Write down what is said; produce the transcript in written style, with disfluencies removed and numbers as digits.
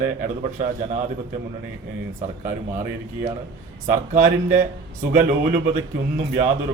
ഇടതുപക്ഷ ജനാധിപത്യ മുന്നണി സർക്കാർ മാറിയിരിക്കുകയാണ്. സർക്കാരിന്റെ സുഖലോലുപതയ്ക്കൊന്നും യാതൊരു